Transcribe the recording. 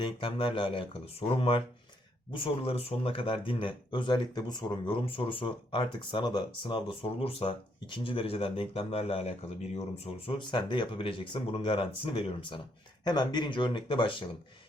Denklemlerle alakalı sorum var. Bu soruları sonuna kadar dinle. Özellikle bu sorum yorum sorusu. Artık sana da sınavda sorulursa ikinci dereceden denklemlerle alakalı bir yorum sorusu sen de yapabileceksin. Bunun garantisini veriyorum sana. Hemen birinci örnekle başlayalım.